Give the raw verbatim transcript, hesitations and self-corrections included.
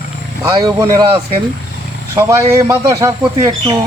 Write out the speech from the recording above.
ভাই ও বোনেরা আছেন, সবাই এই মাদ্রাসার প্রতি একটু।